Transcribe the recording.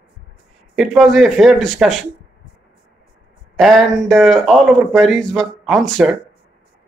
It was a fair discussion and all our queries were answered.